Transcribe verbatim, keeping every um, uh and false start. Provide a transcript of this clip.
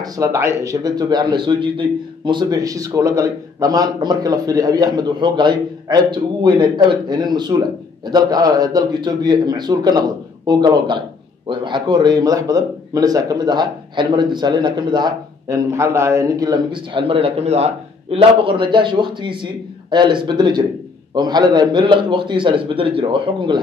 La dhacay ee shirkadda Ethiopian Airlines soo jiiday, Muuse Biixi heshiiska uu la galay, dhammaan markii la fiiriyo, Abiy Axmed wuxuu galay ceebta ugu weyneed abad ee nin mas-uul ah ee dalka ee dalka Etoobiya mas-uul ka noqdo uu galoo galay. Waxaa ka horreeyey madax badan, Melesa ka mid ahaa, Xelmari Desalegn ka mid ahaa, maxaa la dhahaa, ninkii Lamigista Xelmarina ka mid ahaa. Ilaa Boqor Najaashi waktigiisii ayaa la isbedeli jiray, oo maxaa la dhahaa, Melila waktigiisa la isbedeli jiray oo xukunka.